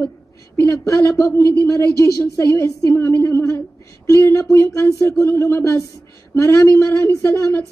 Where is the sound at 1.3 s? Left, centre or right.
Left.